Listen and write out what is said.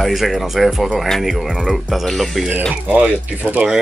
Dice que no se ve fotogénico, que no le gusta hacer los videos. No, yo estoy fotogénico.